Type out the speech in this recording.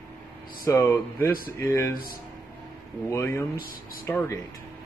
So this is Williams Stargate.